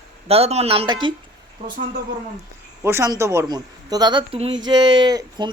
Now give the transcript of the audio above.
দাদা, তোমার নামটা কি? প্রশান্ত বর্মন। প্রশান্ত বর্মন। তো দাদা, তুমি যে ফোন।